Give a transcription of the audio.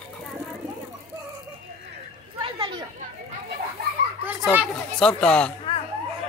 सबटा।